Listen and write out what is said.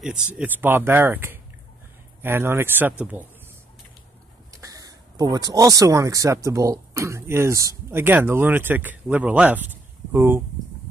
It's barbaric and unacceptable. But what's also unacceptable is, again, the lunatic liberal left who